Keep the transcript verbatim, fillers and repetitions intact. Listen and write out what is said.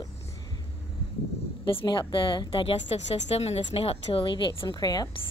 This may help the digestive system, and this may help to alleviate some cramps.